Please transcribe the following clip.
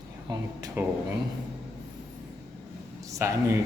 ห้องโถง ซ้ายมือ